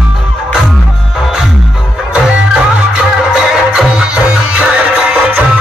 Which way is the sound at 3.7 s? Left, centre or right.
Centre.